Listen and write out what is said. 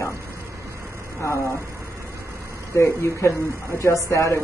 That you can adjust that.